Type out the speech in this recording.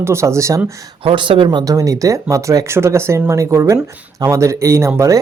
Suggestion হোয়াটসঅ্যাপের মাধ্যমে নিতে মাত্র 100 টাকা সেন্ড মানি করবেন আমাদের এই নাম্বারে।